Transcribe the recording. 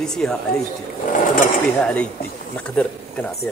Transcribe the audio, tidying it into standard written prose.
خديتيها على يدي، كنربيها على يدي، نقدر كنعطيها.